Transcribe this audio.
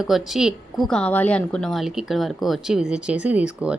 వచ్చి ఎక్కువ కావాలి అనుకున్న వాళ్ళకి ఇక్కడ వరకు వచ్చి విజిట్ చేసి తీసుకోవచ్చు.